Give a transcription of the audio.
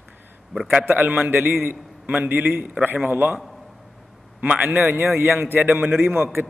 Berkata Al-Mandili rahimahullah, maknanya yang tiada menerima.